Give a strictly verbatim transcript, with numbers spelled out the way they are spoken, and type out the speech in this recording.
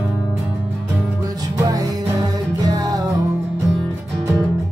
Which way to go?